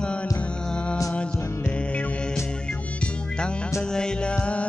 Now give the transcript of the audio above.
Na luan le tang ka zai la.